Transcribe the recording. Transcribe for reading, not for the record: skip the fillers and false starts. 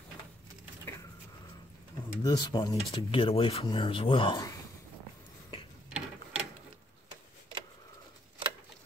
This one needs to get away from there as well.